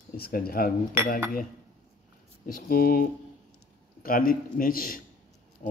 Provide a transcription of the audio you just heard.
इसका झाग ऊपर आ गया। इसको काली मिर्च।